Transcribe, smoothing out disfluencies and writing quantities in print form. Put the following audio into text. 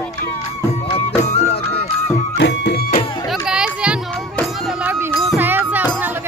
তো গাইজ, এয়া নলবিৰিঙা দলৰ বিহু চাই আছে আপোনালোকে।